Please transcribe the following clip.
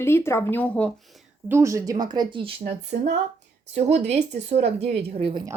В нього дуже демократична ціна, всього 249 гривень.